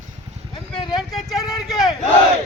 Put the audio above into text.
MP ರೇಣುಕಾಚಾರ್ಯರಿಗೆ.